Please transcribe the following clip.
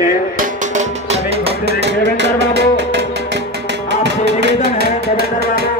सभी देवेंद्र बाबू, आपसे निवेदन है देवेंद्र बाबू।